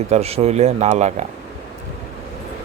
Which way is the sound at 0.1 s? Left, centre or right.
Right.